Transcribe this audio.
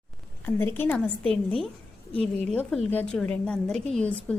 అందరికీ నమస్తే అండి. ఈ వీడియో ఫుల్గా చూడండి, అందరికీ యూస్ఫుల్.